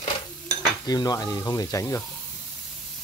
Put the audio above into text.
Kim loại thì không thể tránh được.